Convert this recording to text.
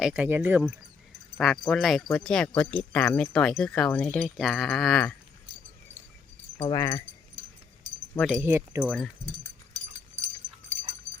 ก็อย่าลืม ฝากกดไลค์กดแชร์กดติดตามแม่ต้อยคือเก่าในเด้อจ้า เพราะว่า บ่ได้เฮ็ดโดน